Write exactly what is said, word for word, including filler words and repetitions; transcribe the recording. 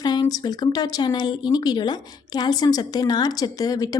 Friends, welcome to our channel. இன்னைக்கு வீடியோவில் calcium சத்து, நார் சத்து, விட்டமின்.